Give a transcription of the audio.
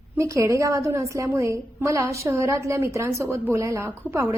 मी खेडेगावातून असल्यामुळे मला शहरातल्या मित्रांसोबत बोलायला खूप आवडत.